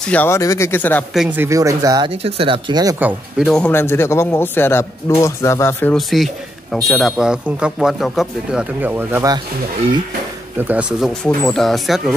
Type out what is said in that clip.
Xin chào bác đến với kênh xe đạp, kênh review đánh giá những chiếc xe đạp chính hãng nhập khẩu. Video hôm nay em giới thiệu các bác mẫu xe đạp đua Java Feroci, dòng xe đạp khung carbon cao cấp đến từ thương hiệu Java, thương hiệu Ý, được sử dụng full một set.